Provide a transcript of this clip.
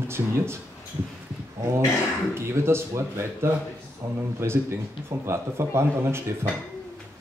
Funktioniert. Und gebe das Wort weiter an den Präsidenten vom Praterverband, an den Stefan.